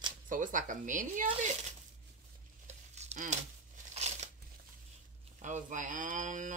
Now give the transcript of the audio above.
So it's like a mini of it. I was like, I don't